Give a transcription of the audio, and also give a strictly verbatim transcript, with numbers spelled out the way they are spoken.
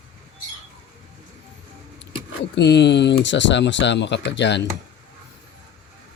Huwag kang sasama-sama ka pa dyan.